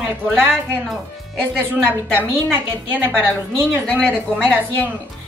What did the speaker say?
El colágeno, esta es una vitamina que tiene para los niños, denle de comer así en